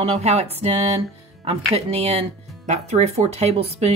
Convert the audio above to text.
Know how it's done. I'm putting in about 3 or 4 tablespoons.